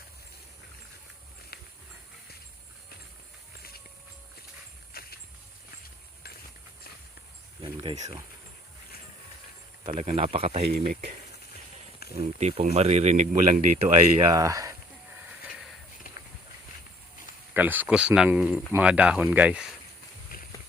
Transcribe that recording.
Yan guys, oh. Talagang napakatahimik. Yung tipong maririnig mo lang dito ay kaluskos ng mga dahon, guys.